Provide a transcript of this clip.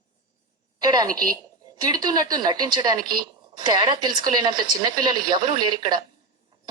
తిట్టడానికి, తిడుతున్నట్టు నటించడానికి తేడా తెలుసుకోలేనంత చిన్నపిల్లలు ఎవరూ లేరిక్కడ.